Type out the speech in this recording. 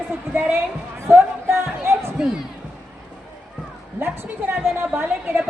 ಸುತ್ತಿದ್ದಾರೆ Sonika HD. Lakshmi Janardhana ಬಾಲಕಿಯರ.